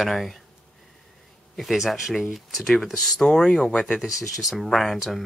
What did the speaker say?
Don't know if there's actually to do with the story or whether this is just some random